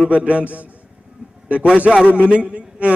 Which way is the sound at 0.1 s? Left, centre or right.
Right.